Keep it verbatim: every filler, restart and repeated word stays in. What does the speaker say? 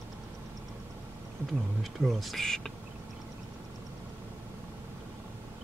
Hat auch nicht Durst. Psst.